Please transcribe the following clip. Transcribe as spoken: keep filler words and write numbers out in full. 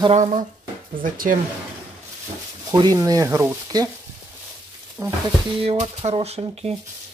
Грамма. Затем куриные грудки. Вот такие вот хорошенькие.